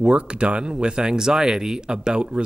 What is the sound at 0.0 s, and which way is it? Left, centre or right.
Speech, right.